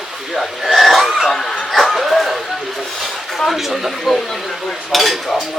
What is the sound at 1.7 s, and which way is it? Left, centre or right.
Speech, centre.